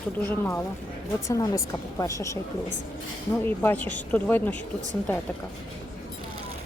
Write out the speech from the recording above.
Дуже мало, бо ціна низька, по-перше, ще й плюс. Ну і бачиш, тут видно, що тут синтетика.